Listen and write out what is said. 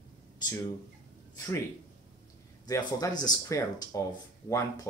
2, 3. Therefore, that is the square root of 1.